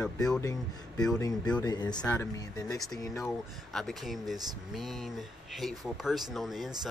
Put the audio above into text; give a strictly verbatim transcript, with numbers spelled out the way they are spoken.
Building, building, building inside of me. And the next thing you know, I became this mean, hateful person on the inside.